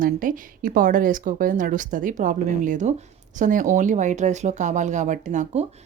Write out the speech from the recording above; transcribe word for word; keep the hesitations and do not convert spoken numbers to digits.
అంటే ఈ పౌడర్ వేసుకోకపోయినా నడుస్తుంది, ప్రాబ్లం ఏం లేదు. సో నేను ఓన్లీ వైట్ రైస్లో కావాలి కాబట్టి నాకు.